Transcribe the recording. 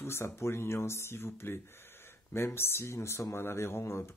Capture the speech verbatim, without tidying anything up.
Tous à Polignan, s'il vous plaît. Même si nous sommes en Aveyron, on ne peut